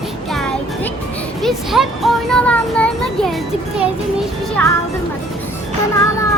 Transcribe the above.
Geldik. Biz hep oyun alanlarına gezdik. Teyzeme hiçbir şey aldırmadık. Kanala